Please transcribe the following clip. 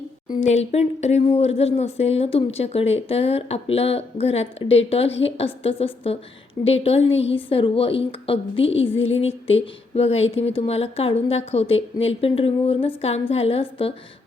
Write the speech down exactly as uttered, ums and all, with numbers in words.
Nail paint remover जर नसेल ना तुमच्याकडे, तर आपलं घरात डेटॉल हे असतंच असतं. डेटॉलनेही सर्व इंक अगदी इझिली निघते. बघा, इथे मी तुम्हाला काढून दाखवते. नेलपेंट रिमूव्हरनंच काम झालं असतं.